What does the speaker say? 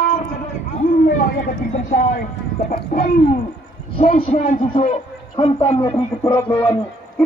Ngin ïoh ïa ka jingpynshai kaba kham shong shngaiñ shuh shuh, khamtam ïa phi ki paralok wan.